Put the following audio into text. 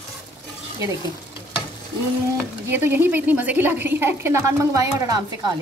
ये देखें, ये तो यहीं पे इतनी मज़े की लग रही है कि नान मंगवाएं और आराम से खा लें।